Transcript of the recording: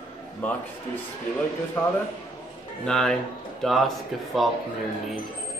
Magst du Spielegitarre? Nein, das gefällt mir nicht.